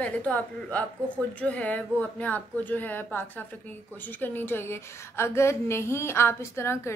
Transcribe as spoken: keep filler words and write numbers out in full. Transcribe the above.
पहले तो आप आपको ख़ुद जो है वो अपने आप को जो है पाक साफ़ रखने की कोशिश करनी चाहिए। अगर नहीं आप इस तरह कर।